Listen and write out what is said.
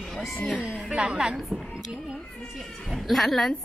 我是蓝蓝子、莹莹子姐姐。蓝蓝。